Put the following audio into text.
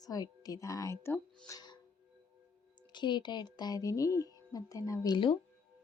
So ಇಟ್ಟಿದ್ದಾಯಿತು. ಕಿರೀಟ ಇಡ್ತಾಯಿದ್ದೀನಿ ಮತ್ತು ನವಿಲು.